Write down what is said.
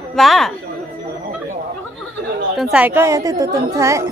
Vá. Tuần sai có từ tuần sai.